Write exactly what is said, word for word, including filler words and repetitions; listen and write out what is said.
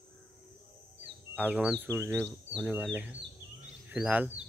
आगमन सूर्यदेव होने वाले हैं। फिलहाल।